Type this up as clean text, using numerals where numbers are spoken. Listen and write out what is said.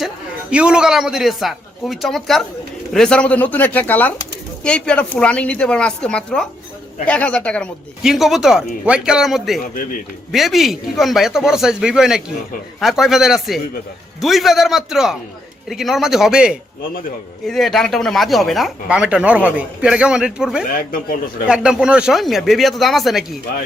Yellow colour মধ্যে racer, খুবই চমৎকার রেসার মধ্যে নতুন একটা কালার। এই পেয়ারটা ফুল রানিং নিতে পারবেন আজকে মাত্র 1000 টাকার মধ্যে। কিং কবুতর হোয়াইট কালার মধ্যে। বেবি। বেবি কি কোন ভাই, এত বড় সাইজ বেবি হয় নাকি? হ্যাঁ, কয় ফেদার আছে? দুই ফেদার। দুই ফেদার মাত্র। এটা কি নরমাদি হবে? নরমালি হবে। এই যে ডানাটা মনে হয় মাদি হবে না, বামেরটা নর হবে। পেয়ারা কেমন রেট পড়বে? একদম 1500 টাকা। একদম 1500। বেবি এত দাম আছে নাকি? ভাই।